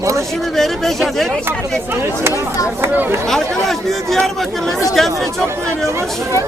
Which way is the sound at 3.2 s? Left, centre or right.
Centre.